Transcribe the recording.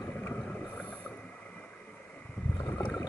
(no speech)